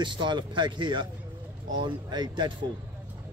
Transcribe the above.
This style of peg here on a deadfall.